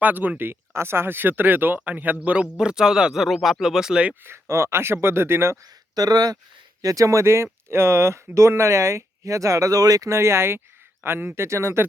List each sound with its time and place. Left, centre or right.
0.0 s speech: right; by 4.1 s centre
4.2 s speech: right
6.0 s speech: right
6.8 s speech: right
10.1 s speech: right
11.4 s speech: right